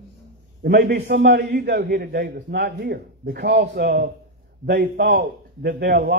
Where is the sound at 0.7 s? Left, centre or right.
Right.